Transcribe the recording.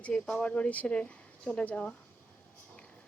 যে বাবার বাড়ি ছেড়ে চলে যাওয়া।